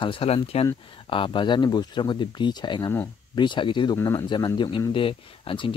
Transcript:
Salsalantian bajarni bosturangkode bri cha·engamo. Bri cha·gijade dongna man·ja mande ong·emingde an·chingde.